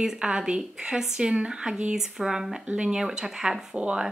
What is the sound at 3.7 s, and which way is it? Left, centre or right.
Speech, right.